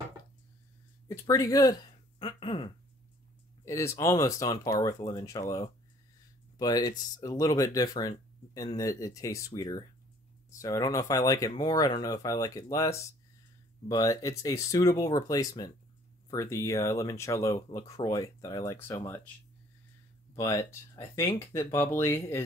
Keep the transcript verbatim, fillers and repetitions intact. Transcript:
It's pretty good. It is almost on par with limoncello, but it's a little bit different in that it tastes sweeter. So I don't know if I like it more, I don't know if I like it less, but it's a suitable replacement for the uh, limoncello LaCroix that I like so much. But I think that Bubly is